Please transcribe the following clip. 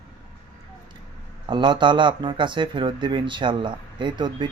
আল্লাহ তাআলা আপনার কাছে ফেরত দেবে ইনশাআল্লাহ। এই তদবির।